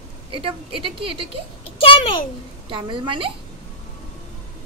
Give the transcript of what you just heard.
এটা কি? এটা কি? ক্যামেল। ক্যামেল মানে?